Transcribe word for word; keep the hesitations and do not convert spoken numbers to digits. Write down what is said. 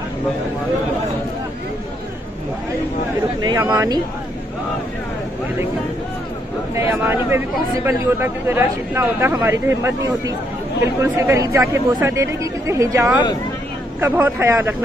रुकने यमानी, रुकने यमानी पे भी पॉसिबल नहीं होता क्योंकि रश इतना होता, हमारी तो हिम्मत नहीं होती बिल्कुल उसके करीब जाके बोसा देने की, क्योंकि हिजाब का बहुत ख्याल रखना।